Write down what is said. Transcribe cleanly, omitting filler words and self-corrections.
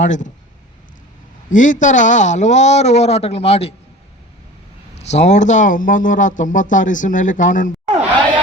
ಮಾಡಿದರು. ಈ ಥರ ಹಲವಾರು ಹೋರಾಟಗಳು ಮಾಡಿ 1996 ಇಸ್ವಿನಲ್ಲಿ ಕಾನೂನು.